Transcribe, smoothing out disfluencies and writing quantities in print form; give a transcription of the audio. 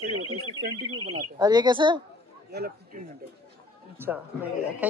Painting भी बनाते हैं। और ये कैसे? ये वाला 1500। अच्छा।